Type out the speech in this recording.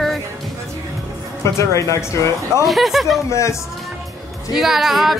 Puts it right next to it. Oh, still missed. You got to